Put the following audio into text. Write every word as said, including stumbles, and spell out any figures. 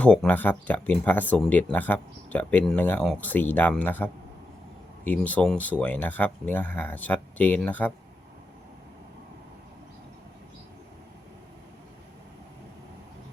หกนะครับ จะเป็นพระสมเด็จนะครับ จะเป็นเนื้อออกสีดำนะครับ พิมพ์ทรงสวยนะครับ เนื้อหาชัดเจนนะครับ